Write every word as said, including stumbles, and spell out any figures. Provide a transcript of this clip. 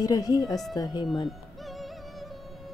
स्थिरही असतं हे मन.